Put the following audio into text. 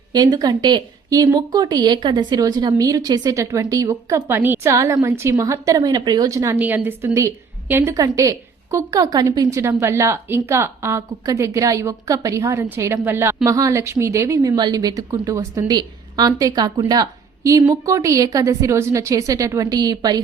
ఎందుకంటే ఈ ముక్కోటి ఏకాదశి రోజున మీరు చేసేటటువంటి ఒక్క పని చాలా మంచి మహత్తరమైన ప్రయోజనాన్ని అందిస్తుంది. ఎందుకంటే కుక్క కనిపించడం వల్ల, ఇంకా ఆ కుక్క దగ్గర ఈ ఒక్క పరిహారం చేయడం వల్ల మహాలక్ష్మీదేవి మిమ్మల్ని వెతుక్కుంటూ వస్తుంది. అంతేకాకుండా ఈ ముక్కోటి ఏకాదశి రోజున చేసేటటువంటి ఈ